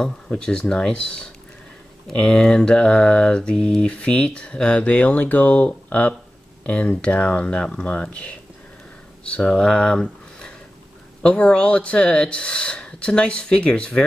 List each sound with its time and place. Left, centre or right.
0.0 s speech: centre
2.1 s mantra: centre
9.2 s speech: centre